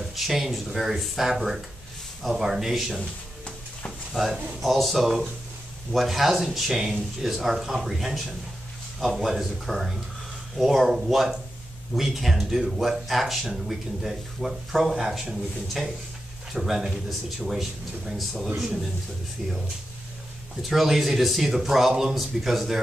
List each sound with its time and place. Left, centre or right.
0.1 s speech: centre
3.0 s music: left
4.1 s speech: centre
20.6 s speech: centre